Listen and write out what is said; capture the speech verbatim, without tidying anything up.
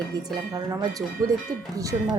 গিয়েছিলাম, কারণ আমার যজ্ঞ দেখতে ভীষণ ভালো।